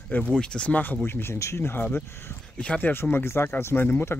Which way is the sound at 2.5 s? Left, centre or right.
Centre.